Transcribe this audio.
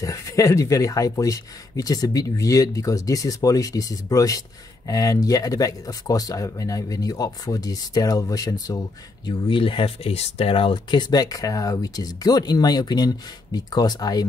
Very, very high polish, which is a bit weird because this is polished, this is brushed. And yeah, at the back, of course, when you opt for the sterile version, so you will have a sterile caseback, which is good in my opinion, because I